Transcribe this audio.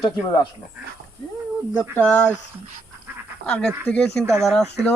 কিভাবে আসলো? এই উদ্যোগটা আগের থেকে চিন্তাধারা ছিল।